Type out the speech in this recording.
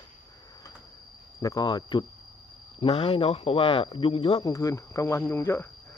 แล้วก็จุด ไม้เนาะเพราะว่ายุงเยอะกลางคืนกลางวันยุงเยอะ